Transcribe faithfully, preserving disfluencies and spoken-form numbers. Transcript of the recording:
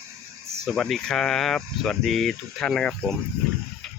สวัสดีครับ สวัสดีทุกท่านนะครับผม